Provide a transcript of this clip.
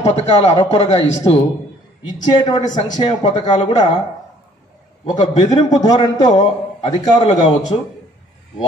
పథకాలు అరకొరగా ఇస్తూ ఇచ్చేటువంటి సంక్షేమ పథకాలు కూడా ఒక బెదిరింపు ధోరణితో అధికారులు కావచ్చు.